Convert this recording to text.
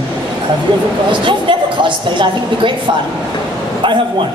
Have you ever cosplayed? I've never cosplayed. I think it'd be great fun. I have one.